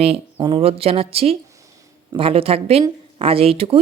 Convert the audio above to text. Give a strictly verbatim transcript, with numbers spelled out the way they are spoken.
অনুরোধ জানাচ্ছি। ভালো থাকবেন। আজ এইটুকুই।